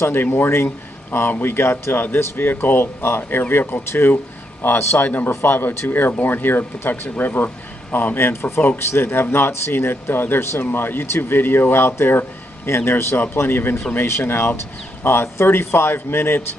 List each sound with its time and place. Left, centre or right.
0.0 s speech: left